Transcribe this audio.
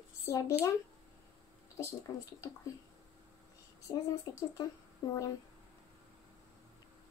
Сербия. Тут вообще не пойму, что это такое. Связано с каким-то морем.